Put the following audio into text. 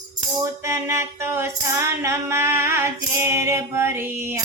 પૂતના તો સ્તનમાં ઝેર ભરી.